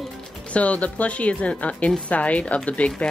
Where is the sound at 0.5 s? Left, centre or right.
Left.